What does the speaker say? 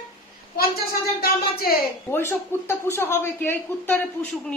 50,000 দাম আছে। ওইসব কুত্তা পুষে হবে কি? এই কুত্তারে পুষুক।